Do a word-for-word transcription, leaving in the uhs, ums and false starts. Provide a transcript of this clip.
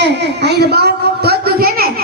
અહીં દબાવો તો જ દુખે ને.